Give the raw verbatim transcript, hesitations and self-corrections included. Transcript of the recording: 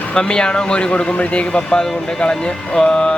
Mummy ചാണകം കോരി കൊടുക്കുമ്പോഴത്തേക്ക് പപ്പ അത് കൊണ്ട് കളഞ്ഞ്. ആ,